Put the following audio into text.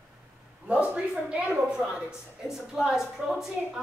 Mostly from animal products, and supplies protein,